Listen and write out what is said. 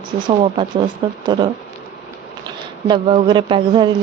5:15 वाजता. तर डबा वगैरे पॅक झालेले.